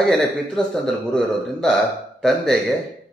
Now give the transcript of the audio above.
ಹಾಗೆಯೇ ಪಿತೃಸ್ಥಾನದಲ್ಲಿ ಗುರು ಇರೋದ್ರಿಂದ ತಂದೆಗೆ